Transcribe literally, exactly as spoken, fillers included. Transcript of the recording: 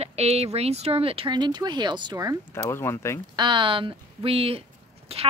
A rainstorm that turned into a hailstorm. That was one thing. Um, we